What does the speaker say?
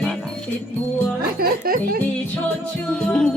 ติดบ่วงไม่ดีโชดช่วง